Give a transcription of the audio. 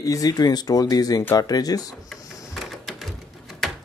Easy to install these ink cartridges.